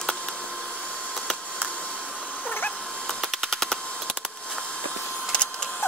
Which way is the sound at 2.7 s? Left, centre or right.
Centre.